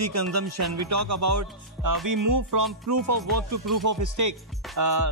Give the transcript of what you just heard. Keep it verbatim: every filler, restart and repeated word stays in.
Consumption. We talk about uh, we move from proof of work to proof of stake. Uh,